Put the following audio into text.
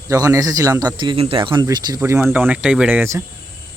যখন এসেছিলাম তার থেকে কিন্তু এখন বৃষ্টির পরিমাণটা অনেকটাই বেড়ে গেছে।